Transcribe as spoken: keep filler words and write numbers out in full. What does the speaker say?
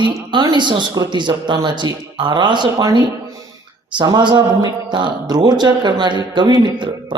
आणि संस्कृती जपतानाची आरास पाणी समाजाभिमुखता दृढोच्चार करणारे कवी मित्र.